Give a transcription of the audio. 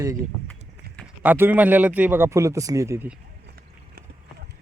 हा, तुम्ही म्हणलेलं ते बघा, फुलं तसली येते ती.